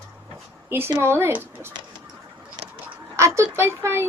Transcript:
Если мало, не просто. А тут Wi-Fi.